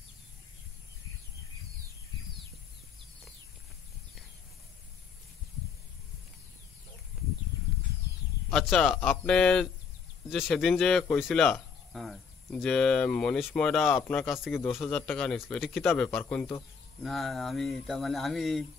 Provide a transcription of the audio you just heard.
আচ্ছা, আপনি যে সেদিন যে কইছিলা হ্যাঁ, যে মনীষ ময়রা আপনার কাছ থেকে 10,000 টাকা নিয়েছিল, এটা কিতা ব্যাপার কোন তো? না, আমি এটা মানে আমি।